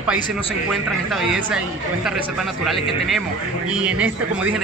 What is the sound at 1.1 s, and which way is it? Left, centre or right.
Speech, centre.